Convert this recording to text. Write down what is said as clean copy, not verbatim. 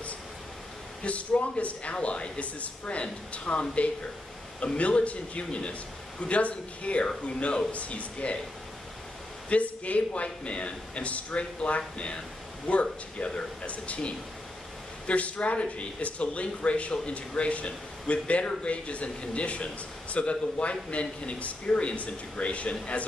His strongest ally is his friend Tom Baker, a militant unionist who doesn't care who knows he's gay. This gay white man and straight black man work together as a team. Their strategy is to link racial integration with better wages and conditions so that the white men can experience integration as